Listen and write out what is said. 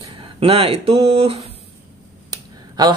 Nah, itu hal.